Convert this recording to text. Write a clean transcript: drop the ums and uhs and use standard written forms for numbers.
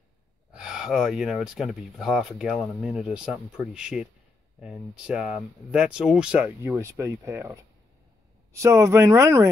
Oh, you know, it's going to be half a gallon a minute or something pretty shit. And that's also USB powered. So I've been running around.